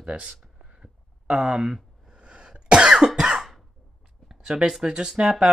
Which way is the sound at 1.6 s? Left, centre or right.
Centre.